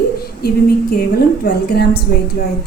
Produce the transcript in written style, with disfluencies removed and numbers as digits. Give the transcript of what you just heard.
ఇవి మీకు కేవలం 12 గ్రామ్స్ వెయిట్లో అయితే.